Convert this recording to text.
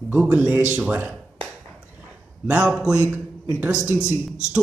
गुगलेश्वर। मैं आपको एक इंटरेस्टिंग सी।